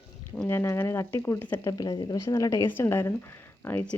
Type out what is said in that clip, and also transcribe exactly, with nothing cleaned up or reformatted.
ഞാൻ അങ്ങനെ തട്ടിക്കൂട്ടി സെറ്റപ്പിലാണ് ചെയ്തത്. പക്ഷേ നല്ല ടേസ്റ്റ് ഉണ്ടായിരുന്നു. ഇച്ചിരി.